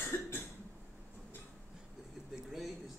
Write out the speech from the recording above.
The gray is